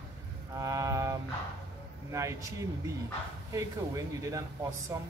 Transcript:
Naichi Lee. Hey Kerwin, you did an awesome